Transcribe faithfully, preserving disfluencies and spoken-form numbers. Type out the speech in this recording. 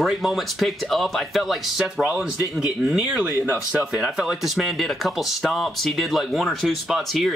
Great moments picked up. I felt like Seth Rollins didn't get nearly enough stuff in. I felt like this man did a couple stomps. He did like one or two spots here.